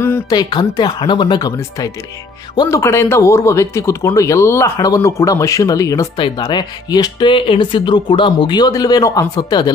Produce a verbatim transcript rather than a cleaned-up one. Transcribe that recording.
ಕಂತೆ ಕಂತೆ ಹಣವನ್ನ ಗಮನಿಸ್ತಾ ಇದ್ದೀರಿ. ಒಂದು ಕಡೆಯಿಂದ ಓರ್ವ ವ್ಯಕ್ತಿ ಕುತ್ಕೊಂಡು ಎಲ್ಲ ಹಣವನ್ನು ಕೂಡ ಮಷೀನ್ ಅಲ್ಲಿ ಎಣಿಸ್ತಾ ಇದ್ದಾರೆ. ಎಷ್ಟೇ ಎಣಿಸಿದ್ರೂ ಕೂಡ ಮುಗಿಯೋದಿಲ್ವೇನೋ ಅನ್ಸುತ್ತೆ. ಅದೆಲ್ಲ.